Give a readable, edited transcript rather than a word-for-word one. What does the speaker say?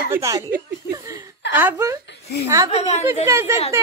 बता रही। आप नहीं कुछ कर सकते।